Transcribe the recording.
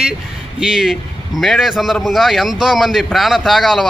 ఈ మేడే సందర్భంగా ఎంతోమంది ప్రాణ త్యాగాల.